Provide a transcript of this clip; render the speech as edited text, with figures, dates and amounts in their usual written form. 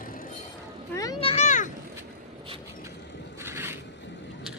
Ano na?